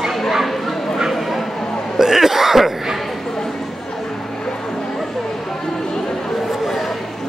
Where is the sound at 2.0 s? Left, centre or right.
Centre.